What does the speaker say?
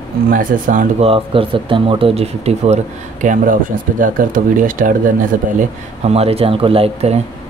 Message sound को of कर सकते हैं मोटो G54 camera options पे जाकर। तो वीडियो स्टार्ट करने से पहले हमारे चैनल को लाइक करें।